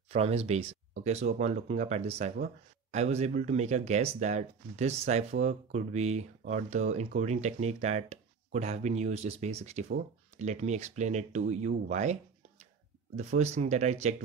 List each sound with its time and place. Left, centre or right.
0.1 s speech: right